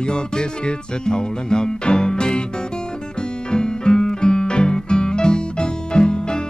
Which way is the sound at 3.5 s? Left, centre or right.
Left.